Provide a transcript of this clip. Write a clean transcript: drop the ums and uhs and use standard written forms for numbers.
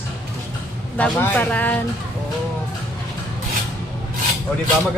Bagong Kamay. paraan. Oo. O, di ba?